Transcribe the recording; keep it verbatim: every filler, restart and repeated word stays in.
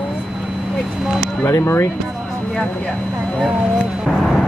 You ready, Marie? Yeah. Yeah. Yeah.